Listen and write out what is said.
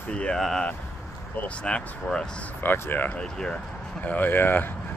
The little snacks for us. Fuck yeah. Right here. Hell yeah.